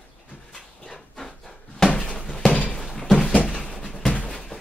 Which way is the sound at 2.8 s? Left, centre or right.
Centre.